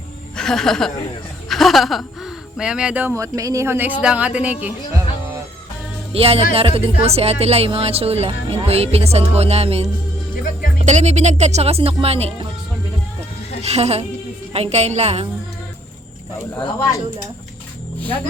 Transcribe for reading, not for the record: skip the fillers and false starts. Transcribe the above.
Maya-maya daw mo at may inihaw na isda ang Ate Nikki. Yan, at narito din po si Ate Lai, mga chula. Yan po, ipinasan po namin. Ate Lai, may binagkat tsaka sinukmani. Kain-kain lang. Bawal.